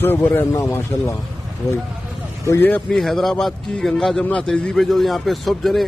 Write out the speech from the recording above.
बोल रहे हैं ना माशाल्लाह वही। तो ये अपनी हैदराबाद की गंगा जमुना तहजीब है जो यहाँ पे सब जने।